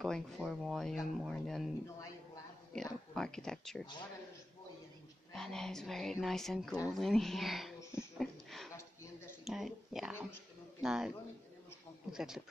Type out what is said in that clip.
Going for volume more than architecture. And it's very nice and cool in here. Yeah, not exactly.